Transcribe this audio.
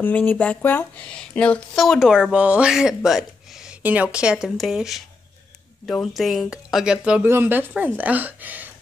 Mini background, and it looks so adorable. But you know, cat and fish. Don't think I guess they'll become best friends now.